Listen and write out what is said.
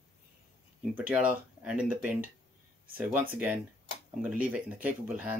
in Patiala and in the Pind. So once again, I'm going to leave it in the capable hands.